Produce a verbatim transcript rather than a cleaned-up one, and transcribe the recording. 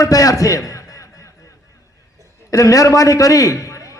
તૈયાર છે. એટલે મહેરબાની કરી.